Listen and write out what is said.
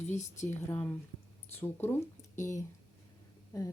200 грам цукру і